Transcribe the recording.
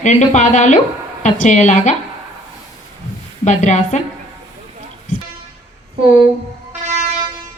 రెండు పాదాలు టచ్ అయ్యేలాగా భద్రాసన్. 4.